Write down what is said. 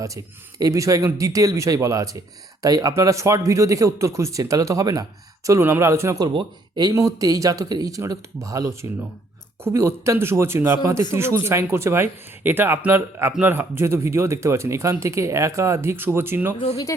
আছে, এই বিষয়ে একদম ডিটেল বিষয় বলা আছে। তাই আপনারা শর্ট ভিডিও দেখে উত্তর খুঁজছেন, তাহলে তো হবে না। চলুন আমরা আলোচনা করব। এই মুহূর্তে এই জাতকের এই চিহ্নটা খুব ভালো চিহ্ন, খুবই অত্যন্ত শুভ চিহ্ন। আপনার হাতে ত্রিশূল সাইন করছে ভাই, এটা আপনার আপনার যেহেতু ভিডিও দেখতে পাচ্ছেন, এখান থেকে একাধিক শুভ চিহ্ন। রবিতে।